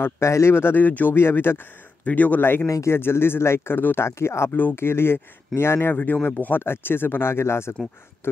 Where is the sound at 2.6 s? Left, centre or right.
Left.